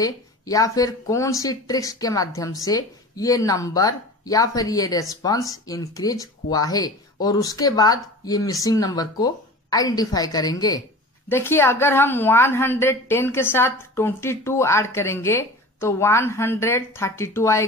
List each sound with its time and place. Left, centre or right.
0.0 s speech: centre